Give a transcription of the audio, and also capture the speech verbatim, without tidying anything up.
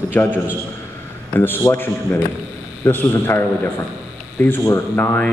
The judges and the selection committee. This was entirely different. These were nine.